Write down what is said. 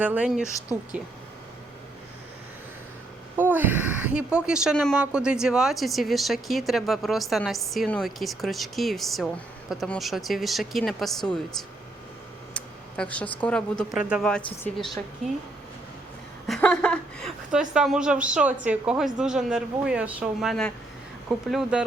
Зелені штуки. Ой, і поки що нема куди дівати ці вішаки, треба просто на стіну якісь крючки і все. Тому що ці вішаки не пасують. Так що скоро буду продавати ці вішаки. Хтось там уже в шоці, когось дуже нервує, що в мене куплю.